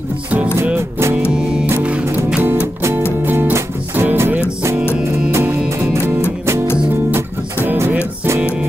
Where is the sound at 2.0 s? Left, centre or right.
Right.